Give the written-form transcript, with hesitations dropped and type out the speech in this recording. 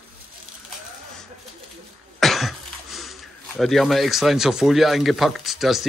Ja, die haben wir extra in so Folie eingepackt, dass